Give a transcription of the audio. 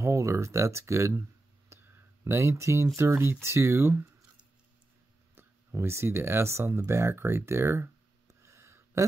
Holder, that's good. 1932. We see the S on the back right there.